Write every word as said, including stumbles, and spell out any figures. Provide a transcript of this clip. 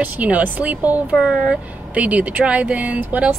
You know, a sleepover, they do the drive-ins. What else?